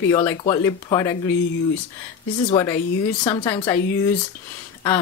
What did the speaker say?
Or like what lip product do you use? This is what I use. Sometimes I use